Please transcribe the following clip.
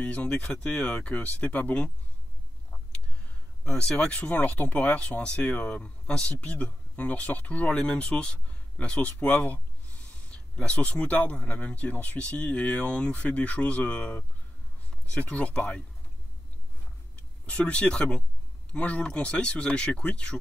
Ils ont décrété que c'était pas bon. C'est vrai que souvent leurs temporaires sont assez insipides. On nous ressort toujours les mêmes sauces, la sauce poivre, la sauce moutarde, la même qui est dans celui-ci, et on nous fait des choses, c'est toujours pareil. Celui-ci est très bon. Moi je vous le conseille, si vous allez chez Quick, je vous